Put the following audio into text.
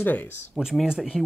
Days, which means that he